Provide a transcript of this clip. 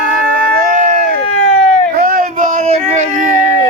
এই 12 কেজি।